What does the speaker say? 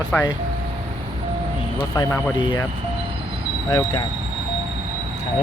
รถไฟ รถไฟมาพอดีครับ ได้โอกาส ถ่าย